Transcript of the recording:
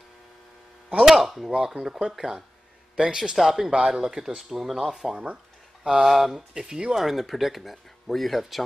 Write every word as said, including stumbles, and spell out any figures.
Hello and welcome to QuipCon. Thanks for stopping by to look at this Blumenau Farmer. Um, if you are in the predicament where you have chunks